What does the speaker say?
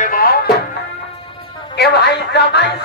এ ভাই জামাই।